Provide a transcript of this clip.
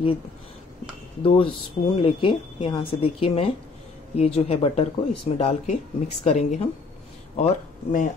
ये 2 स्पून लेके यहाँ से देखिए मैं ये जो है बटर को इसमें डाल के मिक्स करेंगे हम। और मैं